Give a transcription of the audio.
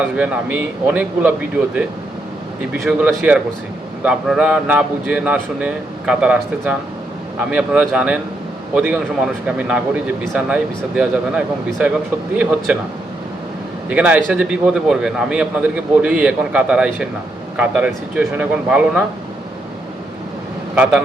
আসবেন। আমি অনেকগুলা ভিডিওতে এই বিষয়গুলো শেয়ার করছি, কিন্তু আপনারা না বুঝে না শুনে কাতার আসতে চান। আপনারা জানেন অধিকাংশ মানুষকে আমি না করি যে ভিসা নাই, ভিসা দেওয়া যাবে না, এবং ভিসা এখন সত্যিই হচ্ছে না। এখানে আইসা যে বিপদে পড়বেন, আমি আপনাদেরকে বলি এখন কাতার আইসেন না, কাতারের সিচুয়েশন এখন ভালো না। কাতার।